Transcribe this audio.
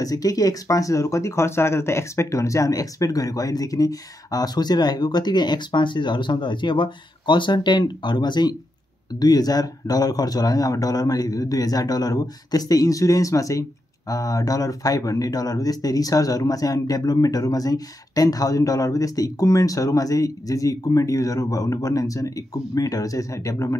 चाहिँ के के एक्सपेन्सेसहरू कति खर्च लागेको त एक्सपेक्ट गर्नु चाहिँ हामीले एक्सपेक्ट गरेको अहिलेदेखि नै सोचेर राखेको कति एक्सपेन्सेसहरू छन् त चाहिँ अब कन्सल्टेन्टहरूमा चाहिँ $2000 खर्च होला, अब डलरमा लेखिदिएको $2000 हो। त्यस्तै इन्सुरेन्समा चाहिँ $500 हो। त्यस्तै रिसर्चहरूमा चाहिँ अनि डेभलपमेन्टहरूमा चाहिँ $10,000 हो। त्यस्तै इक्विपमेन्ट्सहरूमा चाहिँ जे जे इक्विपमेन्ट युजहरू हुनुपर्ने हुन्छ इक्विपमेन्टहरू चाहिँ डेभलपमेन्ट।